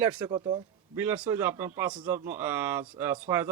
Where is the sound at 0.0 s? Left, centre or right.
Centre.